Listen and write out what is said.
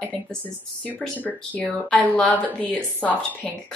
I think this is super, super cute. I love the soft pink